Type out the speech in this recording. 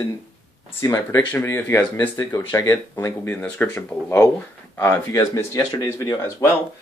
Didn't see my prediction video. If you guys missed it, go check it. The link will be in the description below. If you guys missed yesterday's video as well,